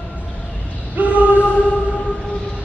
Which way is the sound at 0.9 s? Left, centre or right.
Right.